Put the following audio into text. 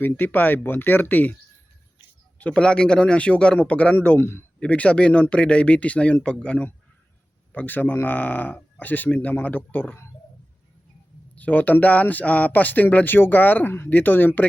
25, 130. So palaging ganun ang sugar mo pag random. Ibig sabihin nun pre-diabetes na yun pag ano, pag sa mga assessment ng mga doktor. So tandaan, fasting blood sugar, dito yung pre.